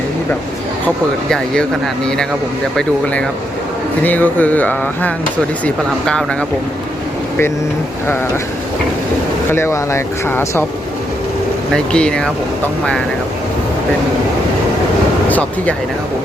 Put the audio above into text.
ที่แบบเขาเปิดใหญ่เยอะขนาดนี้นะครับผมเดี๋ยวไปดูกันเลยครับ ที่นี่ก็คือห้างโซดีซีพระราม9นะครับผม เป็น เขาเรียกว่าอะไรขาช็อป ไนกี้นะครับผมต้องมานะครับ เป็น ช็อปที่ใหญ่นะครับผม